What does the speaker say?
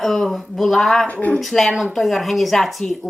Була членом тої організації.